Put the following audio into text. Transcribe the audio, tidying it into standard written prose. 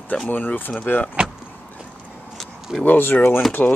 That moonroof in a bit. We will zero in close.